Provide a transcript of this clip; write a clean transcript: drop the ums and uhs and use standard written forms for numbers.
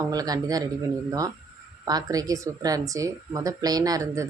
அவங்களுக்காண்டி தான் ரெடி பண்ணியிருந்தோம். பார்க்குறக்கே சூப்பராக இருந்துச்சு. மொதல் ப்ளைனாக இருந்தது.